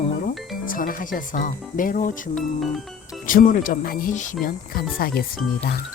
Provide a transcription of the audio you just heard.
전화하셔서 메로 주문을 좀 많이 해주시면 감사하겠습니다.